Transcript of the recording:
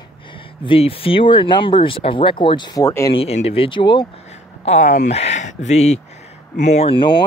The fewer numbers of records for any individual, the more noise.